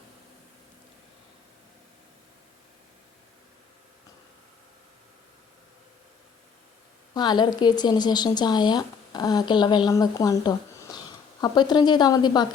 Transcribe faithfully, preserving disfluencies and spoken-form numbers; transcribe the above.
പാലിറക്കി വെച്ചതിന് ശേഷം ചായ ക്കുള്ള വെള്ളം വെക്കുവാണ് കേട്ടോ. അപ്പോൾ ഇത്രയും ചെയ്താൽ മതി. ബാക്കി.